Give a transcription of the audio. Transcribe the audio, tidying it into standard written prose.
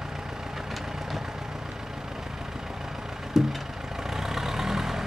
(no speech)